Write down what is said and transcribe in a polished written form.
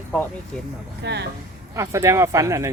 เคราะห์มีเข็นมาบ่ ค่ะ อ้าวแสดงว่าฝันอันนั้น